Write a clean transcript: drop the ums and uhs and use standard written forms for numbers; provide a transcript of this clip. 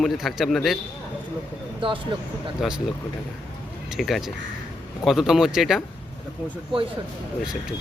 মধ্যে থাকছে আপনাদের? 10 লক্ষ টাকা। 10 লক্ষ টাকা, ঠিক আছে। কততম হচ্ছে এটা? 65। 65।